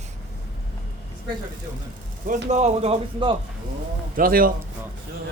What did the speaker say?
스페셜이지 오늘. 수고하셨습니다. 먼저 가보겠습니다. 들어가세요.